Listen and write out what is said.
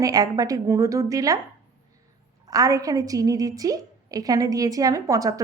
এক বাটি গুঁড়ো দুধ দিলাম, আর এখানে চিনি দিচ্ছি। এখানে দিয়েছি আমি 75